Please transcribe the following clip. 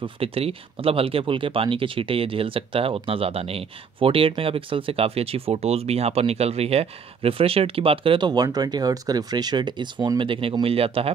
53, मतलब हल्के फुल्के पानी के छींटे ये झेल सकता है, उतना ज़्यादा नहीं। 48 मेगापिक्सल से काफ़ी अच्छी फ़ोटोज़ भी यहाँ पर निकल रही है। रिफ्रेश रेट की बात करें तो 120 हर्ट्ज़ का रिफ्रेश रेट इस फ़ोन में देखने को मिल जाता है।